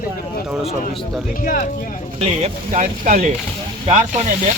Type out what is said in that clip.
345. 41, 402.